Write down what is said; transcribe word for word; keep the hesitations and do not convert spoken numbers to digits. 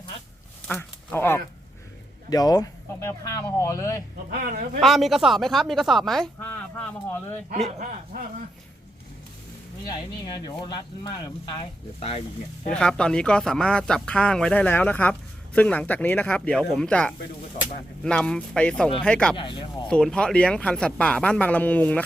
อ่ะเอาออก เดี๋ยว ต้องไปเอาผ้ามาห่อเลย เอาผ้าหน่อย ป้ามีกระสอบไหมครับ มีกระสอบไหม ผ้าผ้ามาห่อเลย มี ผ้าผ้ามา ไม่ใหญ่นี่ไงเดี๋ยวรัดมากเดี๋ยวมันตาย เดี๋ยวตายอีกเนี่ย นี่นะครับ ตอนนี้ก็สามารถจับข้างไว้ได้แล้วนะครับ ซึ่งหลังจากนี้นะครับ เดี๋ยวผมจะ ไปดูกระสอบบ้านให้ นำไปส่งให้กับ ใหญ่เลยห่อ ศูนย์เพาะเลี้ยงพันธุ์สัตว์ป่าบ้านบางละมุงนะ